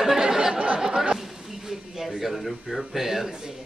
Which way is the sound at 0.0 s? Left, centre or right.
Centre.